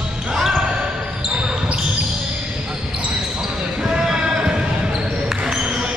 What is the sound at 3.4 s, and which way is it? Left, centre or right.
Basketball bounce, centre.